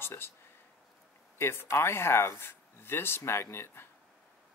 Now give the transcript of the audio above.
This. If I have this magnet